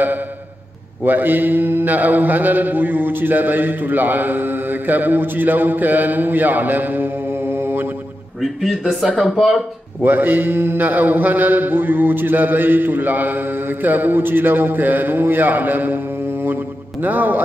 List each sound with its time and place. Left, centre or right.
1.0 s mantra: right
9.2 s speech: centre
10.0 s mantra: right
17.0 s mantra: right